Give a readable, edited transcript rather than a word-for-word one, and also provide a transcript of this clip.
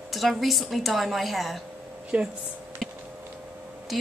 Did I recently dye my hair? Yes. Do you